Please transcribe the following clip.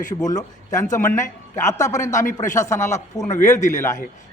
बोललो. त्यांचं म्हणणं आहे की आतापर्यंत आम्ही प्रशासनाला पूर्ण वेळ दिलेला आहे.